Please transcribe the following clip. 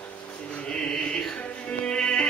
Ich.